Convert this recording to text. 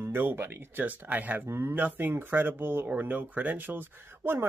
Nobody. Just, I have nothing credible or no credentials. One